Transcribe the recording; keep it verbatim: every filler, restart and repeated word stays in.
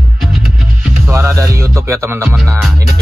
Suara dari YouTube ya teman-teman. Nah, ini.